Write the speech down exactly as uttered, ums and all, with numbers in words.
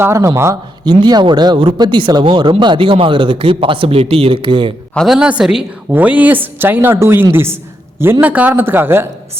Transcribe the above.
காரணமாக இந்தியாவோட உற்பத்தி செலவும் ரொம்ப அதிகமாகிறதுக்கு பாசிபிலிட்டி இருக்கு. அதெல்லாம் சரி, why is China doing this? என்ன காரணத்துக்காக?